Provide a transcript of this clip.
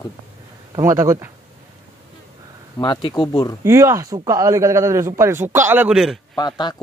Kamu nggak takut? Mati kubur. Iya, suka kali kata-kata dia. Sumpah, Dir. Suka kali aku, Dir. Patah.